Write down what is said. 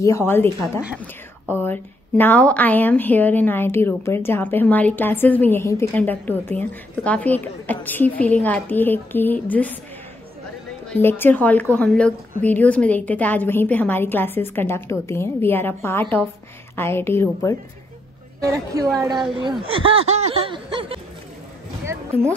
ये हॉल देखा था और now I am here in IIT Ropar, जहाँ पे हमारी क्लासेस भी यहीं पे कंडक्ट होती हैं। तो काफ़ी एक अच्छी फीलिंग आती है कि जिस लेक्चर हॉल को हम लोग वीडियोस में देखते थे, आज वहीं पे हमारी क्लासेस कंडक्ट होती हैं। We are a part of IIT Ropar. मेरा QR डाल दिया। The most